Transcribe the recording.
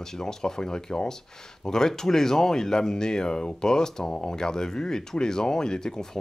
Incidence, 3 fois une récurrence. Donc en fait, tous les ans, il l'amenait au poste, en garde à vue, et tous les ans, il était confronté.